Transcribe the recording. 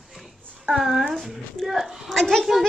I'm taking.